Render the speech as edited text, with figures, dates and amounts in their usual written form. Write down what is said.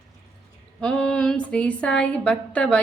Om Shri Sai Bhakta.